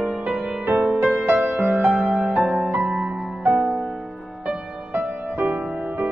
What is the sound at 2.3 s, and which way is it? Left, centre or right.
Music, centre.